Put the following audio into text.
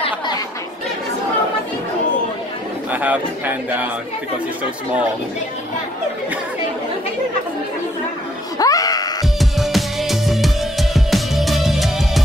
I have to pan down because he's so small.